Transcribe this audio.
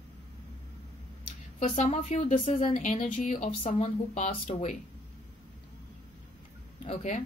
For some of you, this is an energy of someone who passed away. Okay.